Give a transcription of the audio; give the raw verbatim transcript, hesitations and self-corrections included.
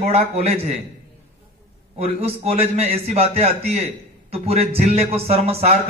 बड़ा कॉलेज है और उस कॉलेज में ऐसी बातें आती है तो पूरे जिले को शर्मसार।